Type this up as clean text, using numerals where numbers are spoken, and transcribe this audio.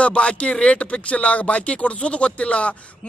ಬಾಕಿ rate fix ಇಲ್ಲ, ಬಾಕಿ ಕೊಡಿಸೋದು ಗೊತ್ತಿಲ್ಲ.